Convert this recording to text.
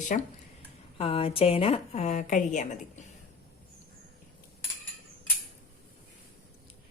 ശേഷം ചേന കഴുകിയാൽ മതി.